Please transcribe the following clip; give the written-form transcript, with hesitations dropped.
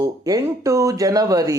8 January.